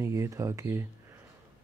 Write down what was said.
ये था कि।